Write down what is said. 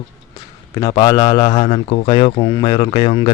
Pinapaalalahanan ko kayo kung mayroon kayong